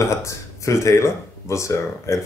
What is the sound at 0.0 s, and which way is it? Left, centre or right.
Speech, left.